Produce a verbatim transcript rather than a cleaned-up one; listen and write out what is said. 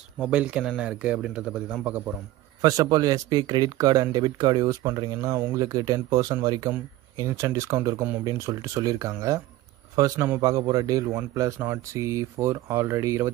மொபைலுக்கு என்னென்ன இருக்குது அப்படின்றத பற்றி தான் பார்க்க போகிறோம். First of all, S B I credit card and debit card use பண்ணுறீங்கன்னா உங்களுக்கு டென் பர்சன்ட் வரைக்கும் இன்ஸ்டன்ட் டிஸ்கவுண்ட் இருக்கும் அப்படின்னு சொல்லிட்டு சொல்லியிருக்காங்க. ஃபர்ஸ்ட் நம்ம பார்க்க போகிற deal OnePlus Nord C E four already இருபத்தி.